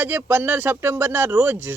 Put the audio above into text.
આજે 15 સપ્ટેમ્બરના રોજ.